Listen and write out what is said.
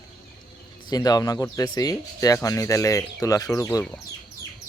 চিন্তা ভাবনা করতেছি যে এখনই তাহলে তোলা শুরু করব।